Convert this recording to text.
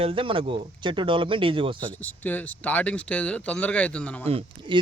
వెళ్తే మనకు చెట్టు డెవలప్మెంట్ ఈజీగా వస్తుంది. స్టార్టింగ్ స్టేజ్ తొందరగా అవుతుంది అన్నమాట. ఇది.